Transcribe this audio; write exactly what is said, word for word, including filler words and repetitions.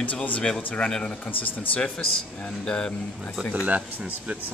Intervals to be able to run it on a consistent surface, and um, I think Got the laps and splits.